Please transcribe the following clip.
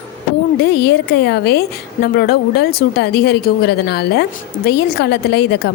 பூண்டு இயற்கையாகவே நம்மளோட உடல் சூட்டை அதிகரிக்குங்கிறதுனால வெயில் காலத்தில் இதை.